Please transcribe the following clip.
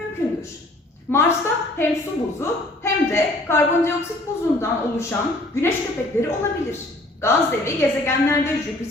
Mümkündür. Mars'ta hem su buzu hem de karbondioksit buzundan oluşan güneş köpekleri olabilir. Gaz devi gezegenlerde Jüpiter.